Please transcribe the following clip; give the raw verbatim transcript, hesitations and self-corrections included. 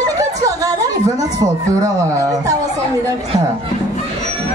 كنت غالا. إذا تفضل ثورة. تواصل. ها.